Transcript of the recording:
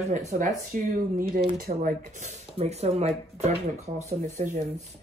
So that's you needing to like make some like judgment calls, some decisions.